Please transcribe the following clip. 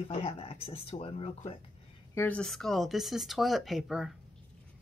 If I have access to one real quick. Here's a skull. This is toilet paper.